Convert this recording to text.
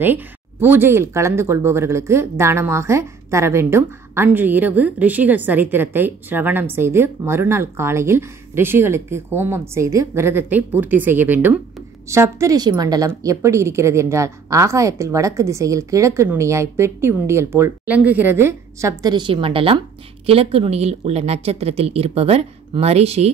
பூஜையில் கலந்து கொள்பவர்களுக்கு தானமாக தர வேண்டும். அன்று இரவு ரிஷிகள் சரித்திரத்தை சிரவணம் செய்து மறுநாள் காலையில் ரிஷிகளுக்கு ஹோமம் செய்து விரதத்தை பூர்த்தி செய்ய வேண்டும். சப்தரிஷி மண்டலம் எப்படி இருக்கிறது என்றால், ஆகாயத்தில் வடக்கு திசையில் கிழக்கு நுனியாய் பெட்டி உண்டியல் போல் விளங்குகிறது சப்தரிஷி மண்டலம். கிழக்கு நுனியில் உள்ள நட்சத்திரத்தில் இருப்பவர் மரிஷி.